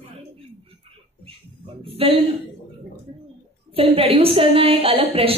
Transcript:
Film produce करना एक अलग प्रेशर।